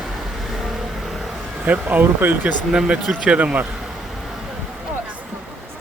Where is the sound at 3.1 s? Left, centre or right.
Right.